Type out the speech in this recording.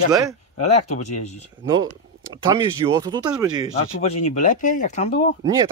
Źle? Ale jak tu będzie jeździć? No, tam jeździło, to tu też będzie jeździć. A tu będzie niby lepiej, jak tam było? Nie,